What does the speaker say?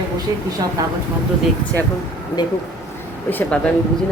বসে কী সব কাগজপত্র দেখছে এখন, দেখুক। ওইসব বাবা আমি বুঝি না।